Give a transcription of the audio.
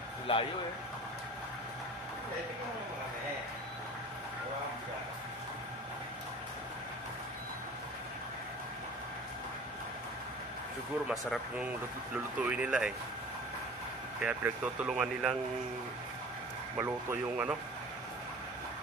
Layo eh. Hindi, tignan mo naman kami. Siguro masarap yung lulutuin nila eh. Kaya pinagtutulungan nilang maluto yung ano.